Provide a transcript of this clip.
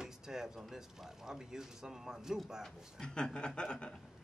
These tabs on this Bible. I'll be using some of my new Bibles.